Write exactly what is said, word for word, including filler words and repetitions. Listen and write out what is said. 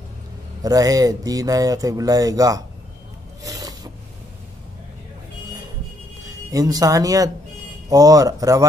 रहे दीन क़िबला गाह। इंसानियत और रवा।